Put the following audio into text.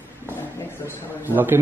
Makes those colors. Looking.